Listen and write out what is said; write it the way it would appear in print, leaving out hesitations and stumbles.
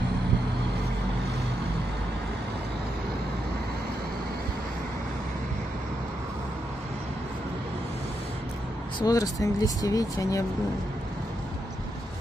С возрастом листья, видите, они.